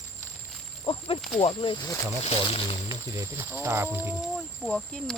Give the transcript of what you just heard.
โอ้ เป็นปวกเลย โอ้ ถ้ามาพ้ออยู่นี่มันสิได้เป็นตาพุ่นติ โอ้ย ปวกกินหม